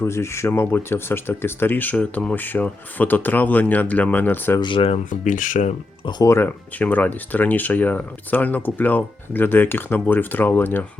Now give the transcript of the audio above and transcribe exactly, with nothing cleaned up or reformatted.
Друзі, що, мабуть, я все ж таки старішою, тому що фототравлення для мене це вже більше горе, чим радість. Раніше я спеціально купляв для деяких наборів травлення.